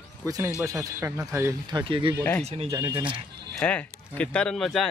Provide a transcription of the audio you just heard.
कुछ नहीं, बस अच्छा करना था, यही था कि एक भी बॉल पीछे नहीं जाने देना है। है? कितना रन बचा है?